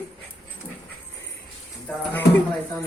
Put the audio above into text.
ఇంత.